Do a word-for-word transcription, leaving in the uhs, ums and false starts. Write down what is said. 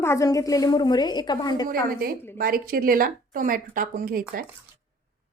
भाजून घेतलेले मुरमुरे एका भांड्यामध्ये बारीक चिरलेला टोमॅटो टाकून घ्यायचा आहे.